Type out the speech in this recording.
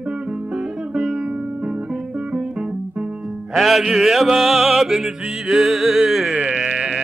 Have you ever been mistreated?